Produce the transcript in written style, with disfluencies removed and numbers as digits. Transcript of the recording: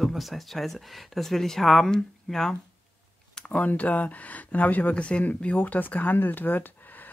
Was heißt scheiße, das will ich haben, ja. Und dann habe ich aber gesehen, wie hoch das gehandelt wird.